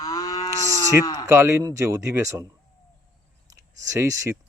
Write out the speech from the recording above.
শীতকালীন যে অধিবেশন, সেই শীত।